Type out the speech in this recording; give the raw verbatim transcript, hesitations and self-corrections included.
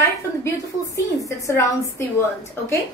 Right from the beautiful scenes that surrounds the world, okay?